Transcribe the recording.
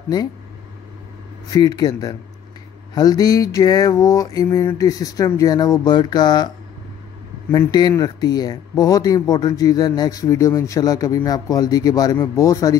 अपने फीड के अंदर। हल्दी जो है वो इम्यूनिटी सिस्टम जो है ना वो बर्ड का मेंटेन रखती है, बहुत ही इंपॉर्टेंट चीज़ है। नेक्स्ट वीडियो में इंशाल्लाह कभी मैं आपको हल्दी के बारे में बहुत सारी।